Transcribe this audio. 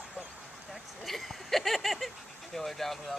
Well, Dax did. He only down to that.